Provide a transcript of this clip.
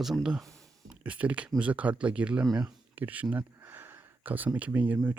Lazımdı. Üstelik müze kartla girilemiyor. Girişinden Kasım 2023.